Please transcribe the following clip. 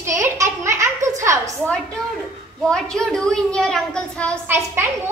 Stayed at my uncle's house. What you do in your uncle's house? I spent